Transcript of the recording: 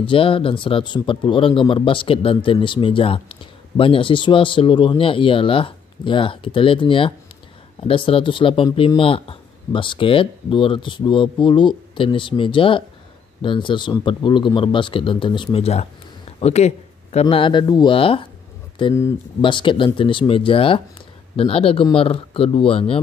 Meja dan 140 orang gemar basket dan tenis meja. Banyak siswa seluruhnya ialah, ya kita lihat ini ya, ada 185 basket, 220 tenis meja, dan 140 gemar basket dan tenis meja. Oke, karena ada dua basket dan tenis meja dan ada gemar keduanya,